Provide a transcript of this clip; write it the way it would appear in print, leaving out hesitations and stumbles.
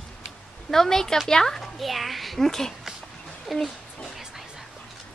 No makeup, yeah? Yeah. Okay. Here's my circle.